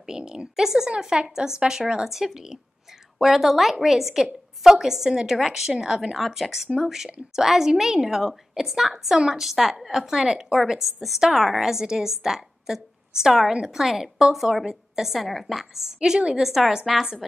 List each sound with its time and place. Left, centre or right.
0.0 s a woman's voice: centre
2.0 s a woman's voice: centre
6.1 s a woman's voice: centre; by 10.6 s right
10.7 s a woman's voice: centre
15.1 s a woman's voice: centre